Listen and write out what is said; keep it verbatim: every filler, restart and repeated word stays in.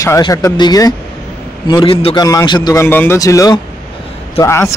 সাড়ে সাতটার দিকে মুরগির দোকান, মাংসের দোকান বন্ধ ছিল। তো আজ।